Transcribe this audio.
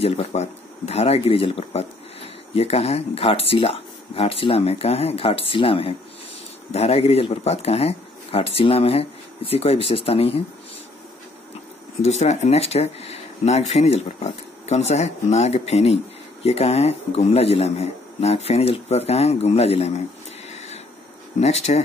जलप्रपात, धारागिरी जलप्रपात ये कहाँ है? घाटशिला, घाटशिला में। कहाँ है? घाटशिला में है। धारागिरी जलप्रपात कहाँ है? घाटशिला में है। इसकी कोई विशेषता नहीं है। दूसरा नेक्स्ट है नागफेनी जलप्रपात। कौन सा है? नागफेनी। ये कहाँ है? गुमला जिला में है। नागफेनी जलप्रपात कहाँ है? गुमला जिला में है। नेक्स्ट है।